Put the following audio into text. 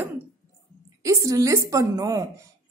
Is release பண்ணும்.